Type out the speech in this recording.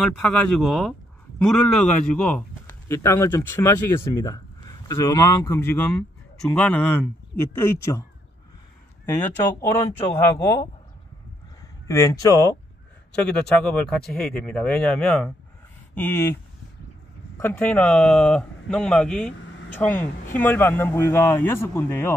파가지고 물을 넣어가지고 이 땅을 좀 침하시겠습니다. 그래서 요만큼 지금 중간은 이게 떠 있죠. 이쪽 오른쪽하고 왼쪽 저기도 작업을 같이 해야 됩니다. 왜냐하면 이 컨테이너 농막이 총 힘을 받는 부위가 6군데요.